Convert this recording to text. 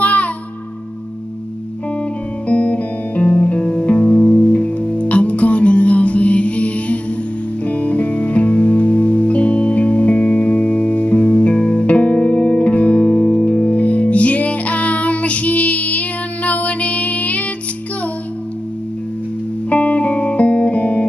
While. I'm gonna love it. Yeah, I'm here knowing it's good.